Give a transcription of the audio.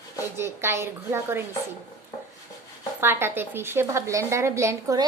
এই যে কায়ের ঘোলা করে নিছি, পাটাতে পিষে বা ব্লেন্ডারে ব্লেন্ড করে।